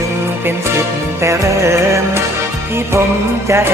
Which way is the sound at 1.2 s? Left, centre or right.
Right.